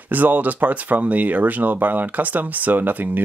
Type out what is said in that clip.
This is all just parts from the original Byarlant Custom, so nothing new.